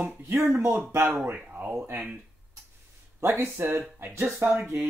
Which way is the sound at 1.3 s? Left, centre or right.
Right.